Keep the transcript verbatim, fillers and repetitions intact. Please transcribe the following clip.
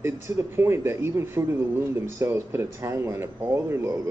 And to the point that even Fruit of the Loom themselves put a timeline of all their logos.